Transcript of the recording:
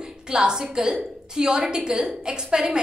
Classical, theoretical, experimental.